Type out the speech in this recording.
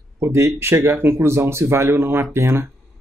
poder chegar à conclusão se vale ou não a pena.